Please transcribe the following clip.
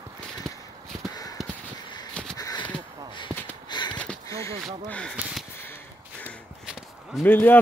Milyar.